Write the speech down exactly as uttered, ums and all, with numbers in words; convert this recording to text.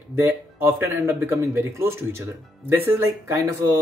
They often end up becoming very close to each other. This is like kind of a